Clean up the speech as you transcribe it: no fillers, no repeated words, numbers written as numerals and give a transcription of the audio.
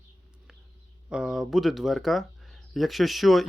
Буде дверка. Якщо що,